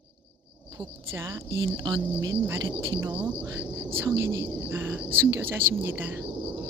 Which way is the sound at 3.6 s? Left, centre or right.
Right.